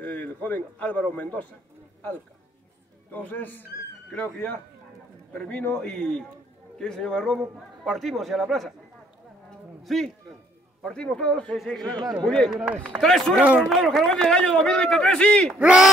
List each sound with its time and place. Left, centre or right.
0.0 s a man's voice: left
3.1 s a man's voice: left
5.7 s a man's voice: centre
9.8 s a man's voice: centre
11.5 s a man's voice: centre
11.8 s speech: right
12.2 s a man's voice: centre
12.4 s speech: centre
13.0 s a man's voice: centre
15.6 s speech: centre